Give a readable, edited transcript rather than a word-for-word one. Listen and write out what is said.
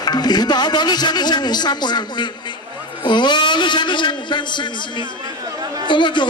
Ìbà ọba Olúṣẹ́gun Samuel mi, Olúṣẹ́gun Benson mi, olójó.